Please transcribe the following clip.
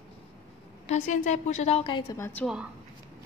他现在不知道该怎么做。